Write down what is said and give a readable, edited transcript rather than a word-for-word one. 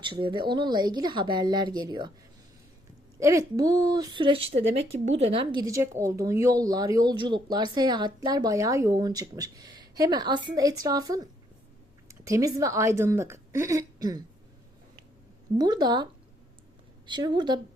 Açılıyor ve onunla ilgili haberler geliyor. Evet, bu süreçte demek ki bu dönem gidecek olduğun yollar, yolculuklar, seyahatler bayağı yoğun çıkmış. Hemen aslında etrafın temiz ve aydınlık. Şimdi burada.